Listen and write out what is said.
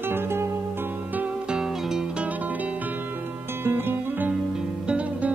(no speech)